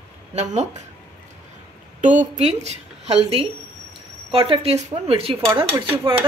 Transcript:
नमक, 2 पिंच हल्दी, 1/4 टीस्पून मिर्ची पाउडर। मिर्ची पाउडर।